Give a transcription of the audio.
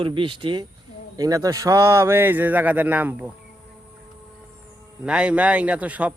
বৃষ্টি, এগুলা তো সব এই যে জায়গাতে নামবো নাই মা, এগুলা তো সব।